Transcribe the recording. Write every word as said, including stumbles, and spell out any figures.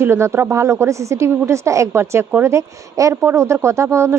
ছিল না, তোরা ভালো করে সিসিটিভি ফুটেজটা একবার চেক করে দেখ। এরপরে ওদের কথা।